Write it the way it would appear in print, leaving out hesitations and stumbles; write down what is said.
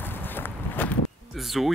So,